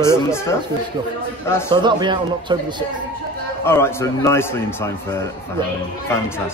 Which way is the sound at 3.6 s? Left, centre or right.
Centre.